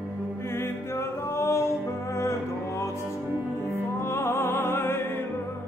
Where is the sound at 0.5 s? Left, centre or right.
Left.